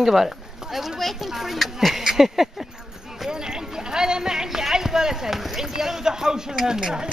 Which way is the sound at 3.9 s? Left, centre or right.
Right.